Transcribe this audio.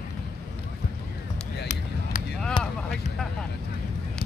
Yeah, you're Oh my God.